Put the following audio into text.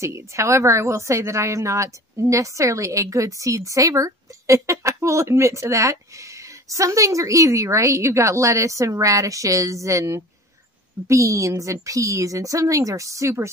Seeds. However, I will say that I am not necessarily a good seed saver. I will admit to that. Some things are easy, right? You've got lettuce and radishes and beans and peas, and some things are super,